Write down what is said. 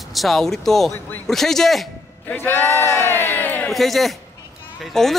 자, 우리 또 우리 KJ! KJ! 우리 KJ! 오늘.